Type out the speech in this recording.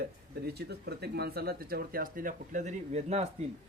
तर निश्चितच प्रत्येक माणसाला त्याच्यावरती असलेल्या कुठल्या जरी वेदना असतील.